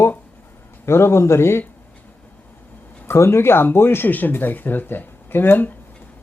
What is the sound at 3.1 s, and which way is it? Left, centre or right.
Speech, left.